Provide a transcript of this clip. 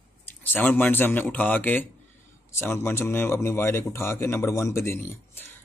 7 point से हमने उठा के, 7 पॉइंट से हमने अपनी वायर एक उठा के नंबर 1 पे देनी है।